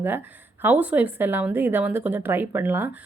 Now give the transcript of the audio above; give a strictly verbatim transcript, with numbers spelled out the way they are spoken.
House wife's எல்லாம் வந்து இதை வந்து கொஞ்சம் ட்ரை பண்ணலாம்.